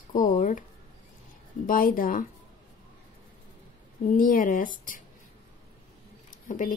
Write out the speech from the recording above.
Scored by the nearest, यहाँ पे।